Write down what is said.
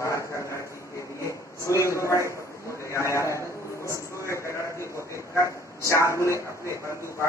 कर लड़की के लिए सोए हुए बड़े पुत्र को ले आया। उस सोए हुए लड़के को देखकर साधु ने अपने बंधु।